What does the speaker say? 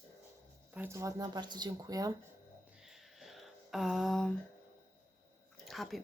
Bardzo ładna, bardzo dziękuję. Happy.